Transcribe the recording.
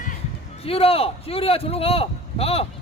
시우라, 시우리야, 절로 가. 가.